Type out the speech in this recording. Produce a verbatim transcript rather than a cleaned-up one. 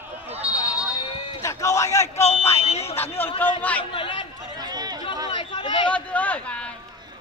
Chả câu anh ơi, câu mạnh đi, thắng rồi câu mạnh. Từ từ từ.